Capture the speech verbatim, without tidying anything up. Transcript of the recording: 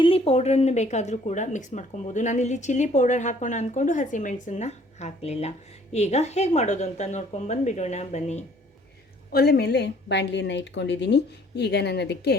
Chilli ಪೌಡ್ರನ್ನು ಬೇಕಾದರೂ ಕೂಡ mix ಮಾಡ್ಕೊಬೋದು. ನಾನಿಲ್ಲಿ ಚಿಲ್ಲಿ ಪೌಡರ್ ಹಾಕೋಣ ಅಂದ್ಕೊಂಡು ಹಸಿಮೆಣಸನ್ನು ಹಾಕಲಿಲ್ಲ. ಈಗ ಹೇಗೆ ಮಾಡೋದು ಅಂತ ನೋಡ್ಕೊಂಡು ಬಂದುಬಿಡೋಣ ಬನ್ನಿ. ಒಲೆ ಮೇಲೆ ಬಾಣಲಿಯನ್ನು ಇಟ್ಕೊಂಡಿದ್ದೀನಿ. ಈಗ ನಾನು ಅದಕ್ಕೆ.